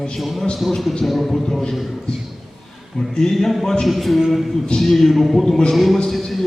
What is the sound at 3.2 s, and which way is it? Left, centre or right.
A man's voice, centre.